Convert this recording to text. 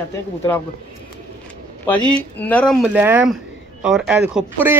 आते हैं कबूतर आपको। भाजी, नरम मुलायम और ए देखो, परे।